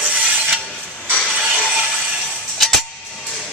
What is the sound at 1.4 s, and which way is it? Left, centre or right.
Music, centre.